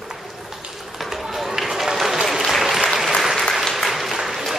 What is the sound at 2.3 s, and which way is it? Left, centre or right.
Applause, centre.